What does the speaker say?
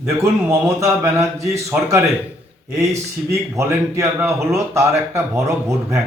দেখুন, মমতা ব্যানার্জি সরকারে এই সিভিক ভলেন্টিয়াররা হলো তার একটা বড় ভোট ব্যাংক।